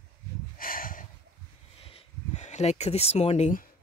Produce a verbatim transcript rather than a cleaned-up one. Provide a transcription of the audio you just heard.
Like this morning.